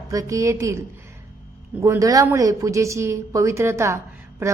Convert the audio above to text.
प्रक्रियेतील गोंधळामुळे पूजेची पवित्रता.